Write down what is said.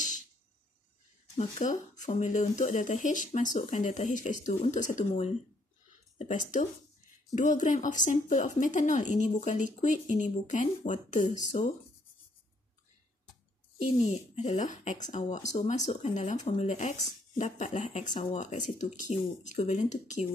Maka formula untuk delta H, masukkan delta H kat situ untuk 1 mol. Lepas tu, 2 gram of sample of methanol. Ini bukan liquid, ini bukan water. So, ini adalah X awak. So, masukkan dalam formula X, dapatlah X awak kat situ Q, equivalent to Q.